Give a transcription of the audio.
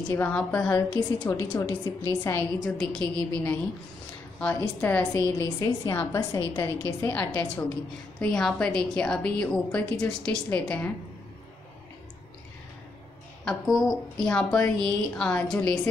वहाँ पर हल्की सी छोटी छोटी सी प्लेस आएगी जो दिखेगी भी नहीं, और इस तरह से ये लेसेस यहाँ पर सही तरीके से अटैच होगी। तो यहाँ पर देखिए अभी ये ऊपर की जो स्टिच लेते हैं, आपको यहाँ पर ये जो लेसेस।